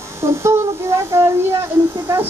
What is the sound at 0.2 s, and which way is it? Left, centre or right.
Speech, right.